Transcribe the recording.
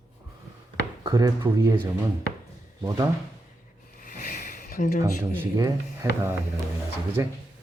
그래프 위의 점은 뭐다? 방정식. 방정식의 해다 이런 얘기지, 그지?